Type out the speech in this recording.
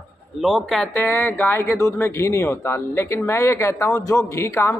लोग कहते हैं गाय के दूध में घी नहीं होता, लेकिन मैं ये कहता हूँ जो घी काम।